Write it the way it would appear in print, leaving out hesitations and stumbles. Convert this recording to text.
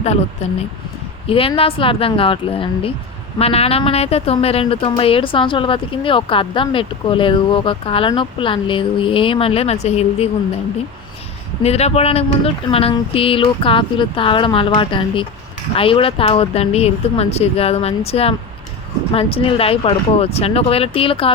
అద్దాలు వస్తున్నాయి. ఇదేందో అసలు అర్థం కావట్లేదండి. మా నానమ్మనైతే 92, 97 సంవత్సరాలు బతికింది. ఒక అద్దం పెట్టుకోలేదు, ఒక కాళ్ళ నొప్పులు అనలేదు, ఏమనలేదు, మంచిగా హెల్తీగా ఉందండి. నిద్రపోవడానికి ముందు మనం టీలు కాఫీలు తాగడం అలవాటు అండి. అవి కూడా తాగొద్దండి, హెల్త్కి మంచిది కాదు. మంచిగా మంచినీళ్ళు తాగి పడుకోవచ్చు అండి. ఒకవేళ టీలు.